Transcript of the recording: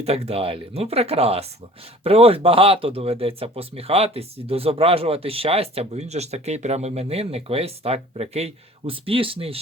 Так далі. Ну, прекрасно. Ось багато доведеться посміхатись і дозображувати щастя, бо він же ж такий прям іменинник, весь так, такий успішний.